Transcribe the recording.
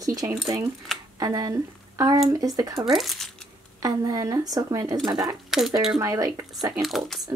Keychain thing. And then RM is the cover, and then Seokmin is my back, because they're my like second ults.